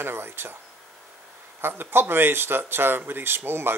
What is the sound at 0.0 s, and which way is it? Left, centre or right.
Speech, right.